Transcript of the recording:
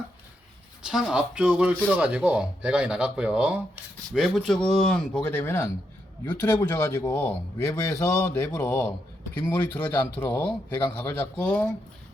창 앞쪽을 뚫어 가지고 배관이 나갔고요. 외부 쪽은 보게 되면은 U-trap을 줘가지고 외부에서 내부로 빗물이 들어오지 않도록 배관 각을 잡고.